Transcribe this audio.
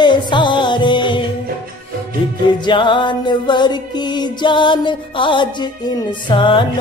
सारे। एक जानवर की जान आज इंसान।